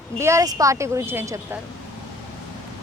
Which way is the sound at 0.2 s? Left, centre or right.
Centre.